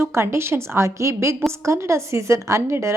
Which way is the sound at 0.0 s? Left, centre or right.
Right.